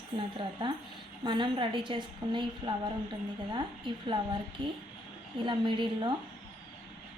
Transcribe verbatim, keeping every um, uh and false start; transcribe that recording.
తర్వాత మనం రెడీ చేసుకున్న ఈ ఫ్లవర్ ఉంటుంది కదా, ఈ ఫ్లవర్కి ఇలా మిడిల్లో.